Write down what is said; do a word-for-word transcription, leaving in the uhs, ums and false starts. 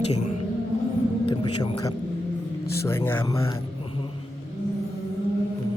จริง ท่านผู้ชมครับ สวยงามมากอื้อหือ